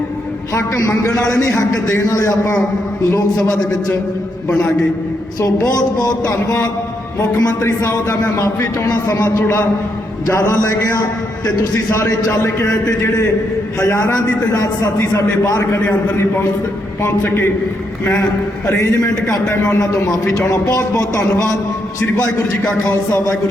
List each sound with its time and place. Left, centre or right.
0.5 s a man's voice: left
4.4 s a man's voice: centre
5.4 s a man's voice: left
7.6 s a man's voice: left
14.5 s speech: left
17.2 s a man's voice: left
18.7 s a man's voice: left
22.6 s speech: centre